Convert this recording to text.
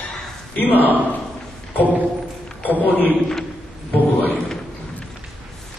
今ここに僕がいる。